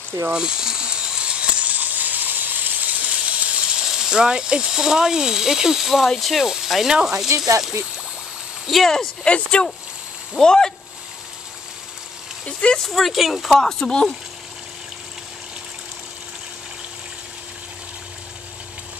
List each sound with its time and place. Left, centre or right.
0.3 s sizzle: centre
3.9 s speech: centre
6.4 s speech: centre
7.2 s speech: right
8.6 s speech: centre
9.2 s speech: left
12.7 s speech: centre